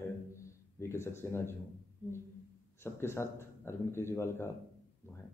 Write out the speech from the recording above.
VK Saxena ji हों, सबके साथ अरविंद केजरीवाल का वो है।